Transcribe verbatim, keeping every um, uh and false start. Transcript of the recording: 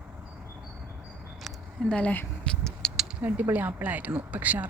എന്താല്ലേ, അടിപൊളി ആപ്പിളായിരുന്നു. പക്ഷെ.